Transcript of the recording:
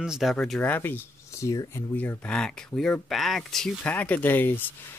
Dapper Drabby here, and we are back. We are back to Pack-A-Days.